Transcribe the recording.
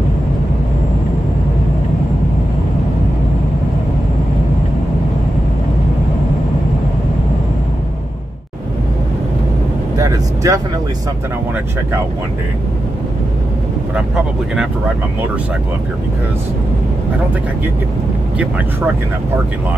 That is definitely something I want to check out one day. But I'm probably going to have to ride my motorcycle up here because I don't think I get my truck in that parking lot.